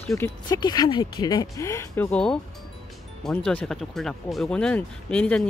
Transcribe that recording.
여기 새끼가 하나 있길래 요거 먼저 제가 좀 골랐고, 요거는 매니저님.